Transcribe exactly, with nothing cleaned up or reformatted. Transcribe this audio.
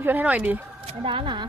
ช่วยให้หน่อยดิ ไม่ได้นะ